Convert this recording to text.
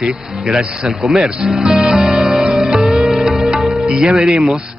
Gracias al comercio. Y ya veremos.